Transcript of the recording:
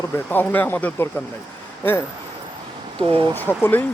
তাহলে আমাদের দরকার নাই। হ্যাঁ, তো সকলেই।